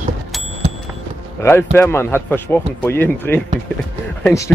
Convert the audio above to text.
Ralf Fährmann hat versprochen, vor jedem Training ein Stück